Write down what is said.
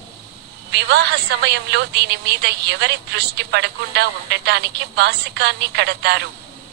వివాహ సమయంలో దీని మీద ఎవరి దృష్టి పడకుండా ఉండటానికి బాసికాన్ని కడతారు.